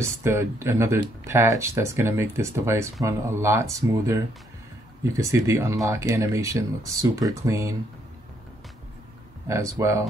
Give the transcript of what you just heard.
Just another patch that's going to make this device run a lot smoother. You can see the unlock animation looks super clean as well.